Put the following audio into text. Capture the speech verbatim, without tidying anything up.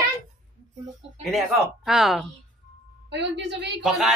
Pili ako. Oh. Ay, huwag niyo sabihin ko. Baka.